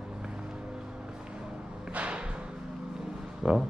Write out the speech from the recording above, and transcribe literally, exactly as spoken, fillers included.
Well,